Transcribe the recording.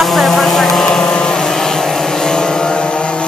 There for a second.